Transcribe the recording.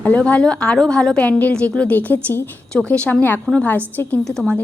ভালো ভালো আরও ভালো প্যান্ডেল যেগুলো দেখেছি চোখের সামনে এখনও ভাসছে, কিন্তু তোমাদের।